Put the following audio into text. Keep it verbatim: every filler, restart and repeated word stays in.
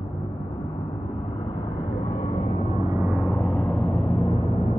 (no speech)